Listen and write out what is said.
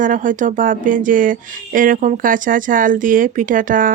আপনারা হয়তো ভাববেন যে এরকম কাঁচা চাল দিয়ে পিঠাটা।